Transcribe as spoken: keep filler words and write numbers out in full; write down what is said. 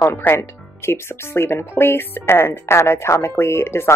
Print keeps sleeve in place and anatomically designed.